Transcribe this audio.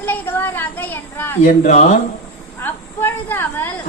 கட்டளையிடுவாராக என்றான். என்றான். அப்பொழுது அவள்.